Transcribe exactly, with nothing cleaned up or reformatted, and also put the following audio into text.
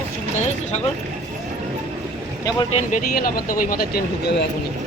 সুবিধা হয়েছে সাগর, কেবল ট্রেন বেরিয়ে গেল, আবার তো ওই মাথায় ট্রেন ঢুকে যাবে এখনই।